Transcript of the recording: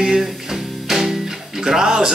Krieg. Im Grausen.